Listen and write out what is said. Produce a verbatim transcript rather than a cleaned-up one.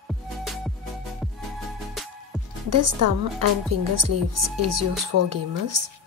This thumb and finger sleeves is used for gamers.